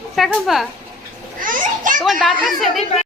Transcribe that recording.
চা খাবা? তোমার দাঁত আছে দেখি।